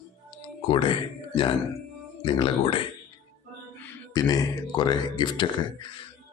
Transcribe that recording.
കൂടെ ഞാൻ നിങ്ങളെ കൂടെ. പിന്നെ കുറേ ഗിഫ്റ്റൊക്കെ.